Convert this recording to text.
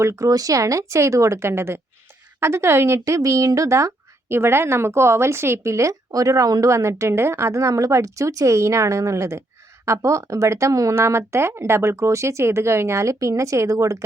ക്രോഷ്യയാണ് ചെയ്ത് കൊടുക്കേണ്ടത്. അത് കഴിഞ്ഞിട്ട് വീണ്ടും ഇതാ ഇവിടെ നമുക്ക് ഓവൽ ഷേപ്പിൽ ഒരു റൗണ്ട് വന്നിട്ടുണ്ട്. അത് നമ്മൾ പഠിച്ചു ചെയിനാണ് എന്നുള്ളത്. അപ്പോൾ ഇവിടുത്തെ മൂന്നാമത്തെ ഡബിൾ ക്രോഷ്യ ചെയ്ത് കഴിഞ്ഞാൽ പിന്നെ ചെയ്ത് കൊടുക്കുക.